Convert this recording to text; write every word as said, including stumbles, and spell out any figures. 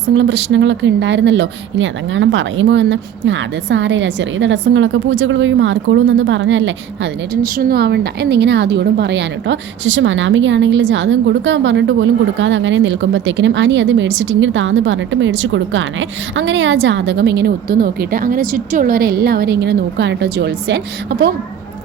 തടസ്സങ്ങളും പ്രശ്നങ്ങളൊക്കെ ഉണ്ടായിരുന്നല്ലോ, ഇനി അതെങ്ങാനും പറയുമോ എന്ന്. അത് സാരമില്ല, ചെറിയ തടസ്സങ്ങളൊക്കെ പൂജകൾ വഴി മാറിക്കോളൂ എന്നു പറഞ്ഞല്ലേ, അതിന് ടെൻഷനൊന്നും ആവണ്ട എന്നിങ്ങനെ ആദ്യോടും പറയാൻ കേട്ടോ. ശേഷം അനാമികയാണെങ്കിൽ ജാതകം കൊടുക്കാൻ പറഞ്ഞിട്ട് പോലും കൊടുക്കാതെ അങ്ങനെ നിൽക്കുമ്പോഴത്തേക്കിനും അനി അത് മേടിച്ചിട്ട് ഇങ്ങനെ താന്ന് പറഞ്ഞിട്ട് മേടിച്ച് കൊടുക്കുകയാണേ. അങ്ങനെ ആ ജാതകം ഇങ്ങനെ ഒത്തു നോക്കിയിട്ട് അങ്ങനെ ചുറ്റുമുള്ളവരെല്ലാവരും ഇങ്ങനെ നോക്കുകയാണ് കേട്ടോ ജ്യോത്സ്യൻ. അപ്പോൾ.